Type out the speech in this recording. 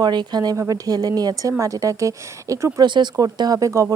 পরে এখানে এভাবে ঢেলে নিয়েছে। মাটিটাকে একটু প্রসেস করতে হবে গোবর।